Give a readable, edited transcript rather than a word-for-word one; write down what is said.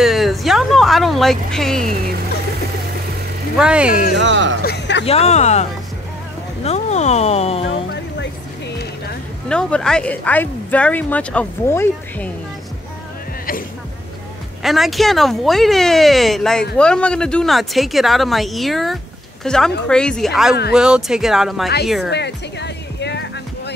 Y'all know I don't like pain. Right. Yeah. Yeah. No. Nobody likes pain. No, but I very much avoid pain. And I can't avoid it. Like, what am I going to do? Not take it out of my ear? Because I'm crazy. I will take it out of my ear. I swear, take it out of your ear. I'm going.